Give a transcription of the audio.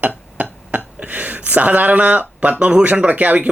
സാധാരണ പത്മഭൂഷൺ പ്രഖ്യാപിക്കും.